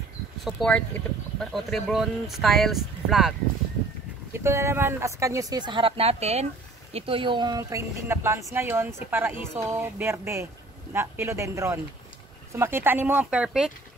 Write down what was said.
Support Otrebron Styles Vlog. Ito na naman, as can you see sa harap natin, ito yung trending na plants ngayon, si Paraiso Verde na Philodendron. So makita nimo ang perfect.